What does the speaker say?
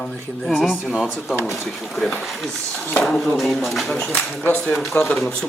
У них іде. Це стіна, оце там оцих укреп. Так що якраз я в кадр на всю.